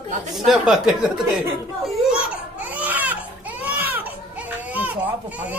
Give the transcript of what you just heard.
Siapa?